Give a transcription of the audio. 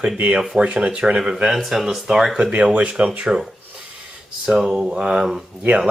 Could be a fortunate turn of events, and the star could be a wish come true. So yeah,